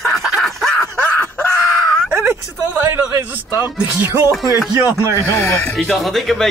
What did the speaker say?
En ik zit al de hele dag in zijn stang. Jongen, jongen, jongen. Ik dacht dat ik een beetje